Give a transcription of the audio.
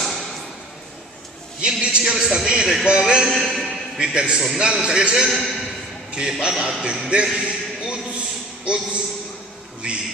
Yin b'ich ke ristani' re k'o awe' ri personal nqa'ij che que yeb'an atender ütz, ütz ri.